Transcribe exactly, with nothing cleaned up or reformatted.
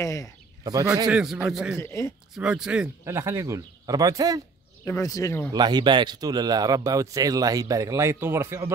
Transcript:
أربعة وتسعين. سبعة وتسعين. إيه؟ سبعة وتسعين. لا لا، خليني نقول أربعة وتسعين. أربعة وتسعين هو. الله يبارك، شفتوا ولا لا؟ أربعة وتسعين، الله يبارك، الله يطول في عمر.